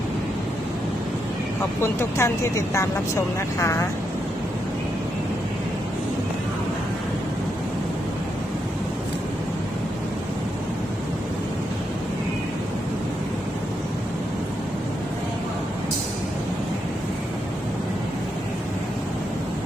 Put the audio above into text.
ขอบคุณทุกท่านที่ติดตามรับชมนะคะ